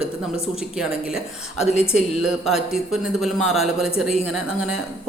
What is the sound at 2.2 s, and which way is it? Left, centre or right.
A man's voice, centre.